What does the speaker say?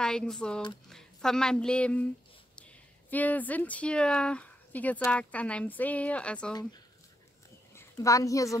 Zeigen, so von meinem Leben. Wir sind hier, wie gesagt, an einem See, also waren hier so.